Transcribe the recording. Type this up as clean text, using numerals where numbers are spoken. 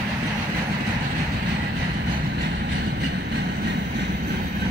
(no speech)